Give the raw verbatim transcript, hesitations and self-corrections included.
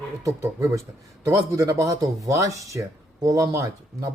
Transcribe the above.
Тобто, вибачте, то вас буде набагато важче поламати.